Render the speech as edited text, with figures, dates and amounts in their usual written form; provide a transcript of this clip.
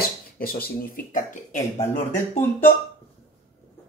Eso significa que el valor del punto.